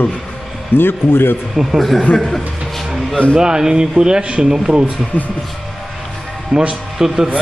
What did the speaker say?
Не курят. Да, они не курящие, но прутся. Может, кто-то.